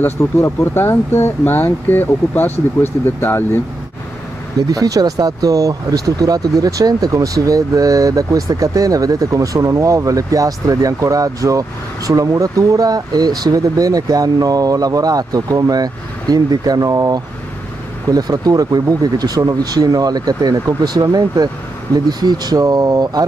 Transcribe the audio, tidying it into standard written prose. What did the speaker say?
La struttura portante, ma anche occuparsi di questi dettagli. L'edificio era stato ristrutturato di recente, come si vede da queste catene, vedete come sono nuove le piastre di ancoraggio sulla muratura e si vede bene che hanno lavorato, come indicano quelle fratture, quei buchi che ci sono vicino alle catene. Complessivamente l'edificio ha